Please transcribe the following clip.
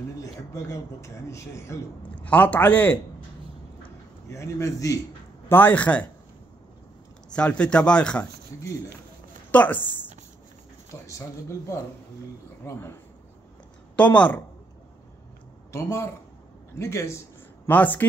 اللي يحبه قلبك يعني شيء حلو. حاط عليه. يعني مذيه. بايخة، سالفته بايخة. ثقيلة. طعس. طعس هذا بالبر الرمل. طمر. طمر نقز. ماسكين.